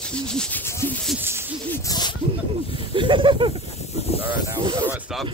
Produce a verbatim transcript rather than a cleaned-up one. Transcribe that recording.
All right, now how do I stop?